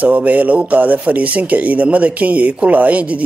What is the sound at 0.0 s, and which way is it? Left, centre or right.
Speech, right.